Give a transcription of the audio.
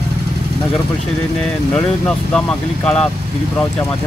नगर परिषदेने नळयोजनासुद्धा मागील काळात दिलीपरावच्या माध्यमातून.